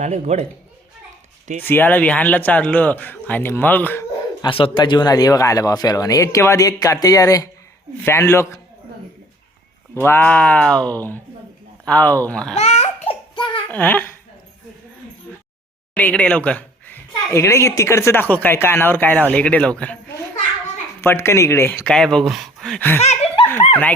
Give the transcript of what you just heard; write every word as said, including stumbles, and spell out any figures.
चांगले गोड आहेत ते. सियाला विहानला चारलं आणि मग हा स्वतः जेवून आली. बघा, आलं बाबा फेरवान. एक के बाद एक खाते जा रे फॅन लोक. वाव, आओ महा. हा? इकडे इकडे लवकर, इकडे की तिकडचं दाखव. काय कानावर काय लावलं? इकडे लवकर, पटकन इकडे. काय बघू नाही.